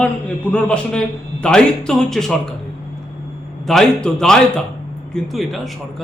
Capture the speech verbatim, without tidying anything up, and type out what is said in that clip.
পুনর্বাসনের দায়িত্ব হচ্ছে সরকারের দায়িত্ব, দায় তার, কিন্তু এটা সরকার।